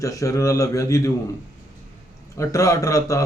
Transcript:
शरीराला व्याधी देऊन 18-18 तास.